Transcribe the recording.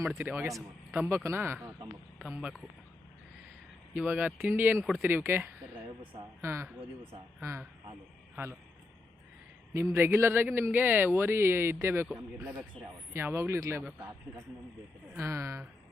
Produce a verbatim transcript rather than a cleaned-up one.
ಮಾಡ್ತೀರಿ ಹೊಗೆ ಸೊಪ್ಪು ತಂಬಾಕುನಾ? ಹಾಂ, ತಂಬಾಕು. ತಂಬಾಕು. ಇವಾಗ ತಿಂಡಿ ಏನು ಕೊಡ್ತೀರಿ ಇವಕ್ಕೆ? ಸರ್, ರವೆ ಬೂಸ. ಹಾಂ. ಗೋಧಿ ಬೂಸ. ಹಾಂ. ಹಾಲು. ಹಾಲು. ನಿಮ್ಮ ರೆಗ್ಯುಲರಾಗಿ ನಿಮಗೆ ಓರಿ ಇದ್ದೇ ಬೇಕು. ನಮ್ಗೆ ಇರ್ಲೇಬೇಕು ಸರ್ ಯಾವಾಗ. ಯಾವಾಗಲೂ ಇರಲೇಬೇಕು. ತಾತನ ಕಾಲ ನಮ್ಗೆ ಬೇಕು. ಹಾಂ.